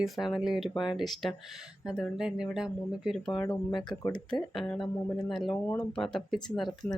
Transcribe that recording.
ആണല്ലേ ഒരുപാട് ഇഷ്ടം. അതുകൊണ്ട് തന്നെ ഇവിടെ അമ്മൂമ്മയ്ക്ക് ഒരുപാട് ഉമ്മയൊക്കെ കൊടുത്ത് ആളമ്മൂമ്മനെ നല്ലോണം പതപ്പിച്ച് നിർത്തുന്നുണ്ട്.